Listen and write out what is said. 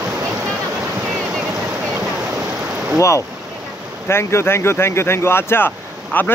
Wow, thank you, thank you, thank you, thank you. আচ্ছা, আপনার।